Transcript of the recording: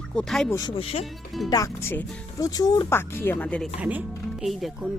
কোথায় বসে বসে ডাকছে। প্রচুর পাখি আমাদের এখানে। এই দেখুন।